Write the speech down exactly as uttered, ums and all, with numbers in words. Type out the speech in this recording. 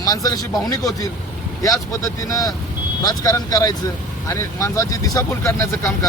माणसं कशी भावनिक होतील याच पद्धतीनं राजकारण करायचं आणि माणसाची दिशाभूल करण्याचं काम करायचं.